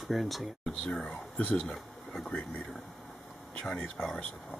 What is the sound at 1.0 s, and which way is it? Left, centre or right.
Speech, left.